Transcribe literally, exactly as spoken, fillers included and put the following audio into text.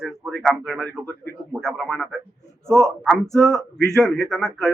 मध्ये काम करणारी लोक तिथे खूप मोठ्या प्रमाणात आहेत. सो आमचं विजन हे त्यांना कळलं.